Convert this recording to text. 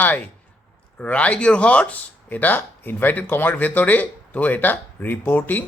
I ride your horse? এটা invited কমার ভেতরে, তো এটা রিপোর্টিং।